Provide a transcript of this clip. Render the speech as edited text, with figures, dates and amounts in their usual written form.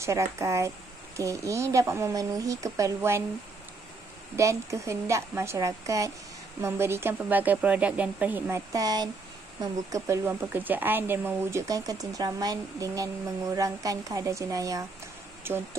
Masyarakat. Okey, ini dapat memenuhi keperluan dan kehendak masyarakat, memberikan pelbagai produk dan perkhidmatan, membuka peluang pekerjaan dan mewujudkan ketenteraman dengan mengurangkan kadar jenayah. Contoh.